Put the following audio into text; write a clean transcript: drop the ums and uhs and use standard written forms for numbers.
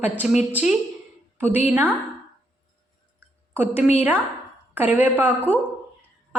పచ్చిమిర్చి, పుదీనా, కొత్తిమీర, కరివేపాకు.